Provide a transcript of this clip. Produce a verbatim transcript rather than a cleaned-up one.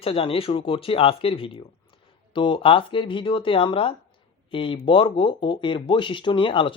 জানিয়ে শুরু করছি আজকের ভিডিও। তো আজকের ভিডিওতে আমরা এই বর্গ ও এর বৈশিষ্ট্য নিয়ে আলোচনা।